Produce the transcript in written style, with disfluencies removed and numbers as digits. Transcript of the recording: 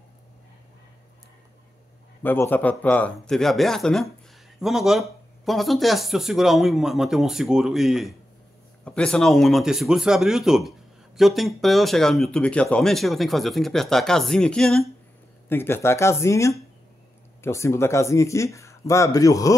Vai voltar para TV aberta, né? E vamos agora, vamos fazer um teste. Se eu segurar um e manter um seguro e pressionar um e manter seguro, você vai abrir o YouTube. Porque eu tenho, para eu chegar no YouTube aqui atualmente, o que eu tenho que fazer? Eu tenho que apertar a casinha aqui, né? Tem que apertar a casinha, que é o símbolo da casinha aqui. Vai abrir o